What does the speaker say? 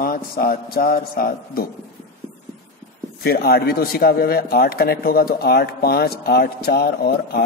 5 7 4 7 2। फिर 8 भी तो उसी का अवयव है, 8 कनेक्ट होगा तो 8 5 8 4 और 8।